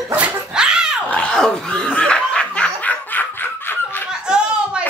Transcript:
Ow! Oh my.